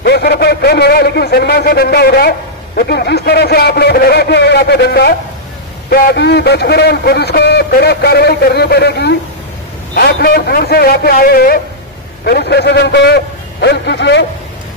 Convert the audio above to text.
200 रुपये कम होगा, लेकिन सम्मान से धंधा होगा। लेकिन जिस तरह से आप लोग लगाते हो यहाँ पे धंधा, तो अभी मजबूरन पुलिस को कड़क कार्रवाई करनी पड़ेगी। आप लोग दूर से यहाँ पे आए हो, पुलिस प्रशासन को हेल्प कीजिए।